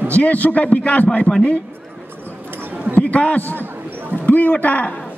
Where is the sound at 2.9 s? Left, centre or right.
Left.